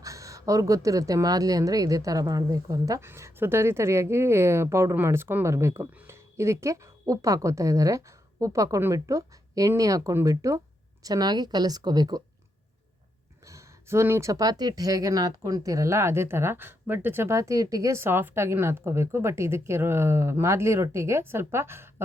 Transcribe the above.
ಅವ್ರಿಗೆ ಗೊತ್ತಿರುತ್ತೆ ಮಾದ್ಲಿ ಅಂದರೆ ಇದೇ ಥರ ಮಾಡಬೇಕು ಅಂತ. ಸೊ ತರಿ ತರಿಯಾಗಿ ಪೌಡ್ರ್ ಮಾಡಿಸ್ಕೊಂಬರ್ಬೇಕು. ಇದಕ್ಕೆ ಉಪ್ಪು ಹಾಕೋತಾ ಇದ್ದಾರೆ. ಉಪ್ಪು ಹಾಕ್ಕೊಂಡ್ಬಿಟ್ಟು ಎಣ್ಣೆ ಹಾಕ್ಕೊಂಡ್ಬಿಟ್ಟು ಚೆನ್ನಾಗಿ ಕಲಸ್ಕೋಬೇಕು. ಸೊ ನೀವು ಚಪಾತಿ ಹಿಟ್ಟು ಹೇಗೆ ನಾದ್ಕೊಳ್ತೀರಲ್ಲ ಅದೇ ಥರ, ಬಟ್ ಚಪಾತಿ ಹಿಟ್ಟಿಗೆ ಸಾಫ್ಟಾಗಿ ನಾದ್ಕೋಬೇಕು. ಬಟ್ ಇದಕ್ಕೆ ಮಾದ್ಲಿ ರೊಟ್ಟಿಗೆ ಸ್ವಲ್ಪ.